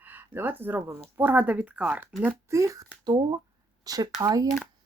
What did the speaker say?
Давайте зробимо порада від карт для тих, хто чекає.